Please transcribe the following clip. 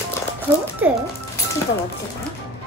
どうってちょっと待ってな。